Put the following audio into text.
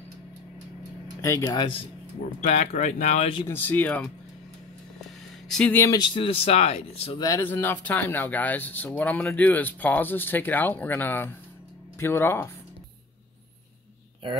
Hey guys, we're back right now. As you can see, see the image to the side. So that is enough time now, guys. So what I'm going to do is pause this, take it out. We're going to peel it off. All